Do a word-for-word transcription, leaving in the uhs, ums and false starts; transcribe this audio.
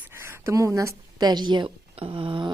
Тому в нас теж є.